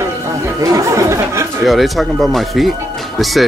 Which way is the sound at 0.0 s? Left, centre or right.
Right.